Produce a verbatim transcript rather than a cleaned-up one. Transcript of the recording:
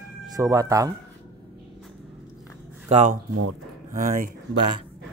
Số ba mươi tám. Cao một, hai, ba.